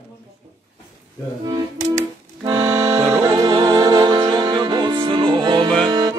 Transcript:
Prođoh Bosnom.